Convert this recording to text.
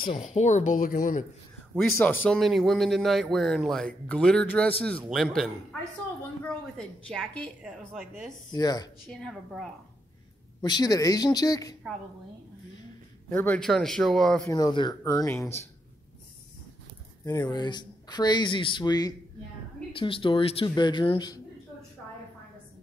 Some horrible looking women. We saw so many women tonight wearing like glitter dresses, limping. I saw one girl with a jacket that was like this. Yeah. She didn't have a bra. Was she that Asian chick? Probably. Mm-hmm. Everybody trying to show off, you know, their earnings. Anyways, crazy sweet. Yeah. 2 stories, 2 bedrooms. I'm gonna go try to find us some.